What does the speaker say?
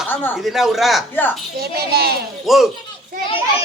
ஆமா. இது என்ன ஊரா? இதா. ஓ.